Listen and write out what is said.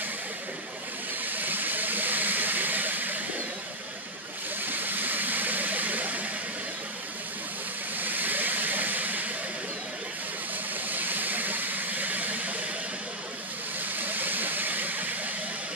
(no speech)